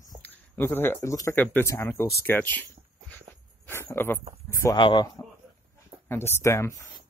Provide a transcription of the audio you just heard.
It looks like a botanical sketch of a flower and a stem.